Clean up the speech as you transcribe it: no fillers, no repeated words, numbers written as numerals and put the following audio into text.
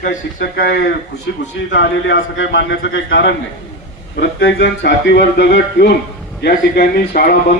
काय शिक्षक काय खुशी खुशी इथं आलेले असं काही मानण्याचं काही कारण नाही. प्रत्येक जण छातीवर दगड ठेवून या ठिकाणी शाळा बंद.